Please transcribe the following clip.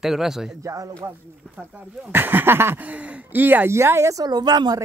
Esté grueso. Ya lo voy a sacar yo. Y allá eso lo vamos a